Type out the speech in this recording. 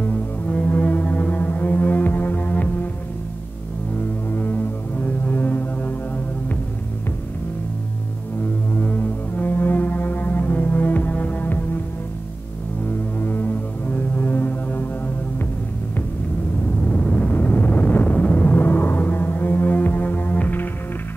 (no speech)